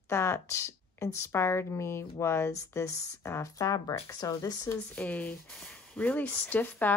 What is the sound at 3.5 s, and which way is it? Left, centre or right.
Speech, left.